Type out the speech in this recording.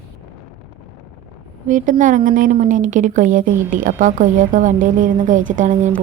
വീട്ടിൽ നിന്ന് ഇറങ്ങുന്നതിന് മുന്നേ എനിക്കൊരു കൊയ്യൊക്കെ കിട്ടി. അപ്പോൾ ആ കൊയ്യൊക്കെ വണ്ടിയിലിരുന്ന് കഴിച്ചിട്ടാണ് ഞാൻ.